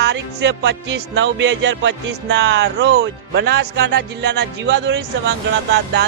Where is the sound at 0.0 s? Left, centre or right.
Right.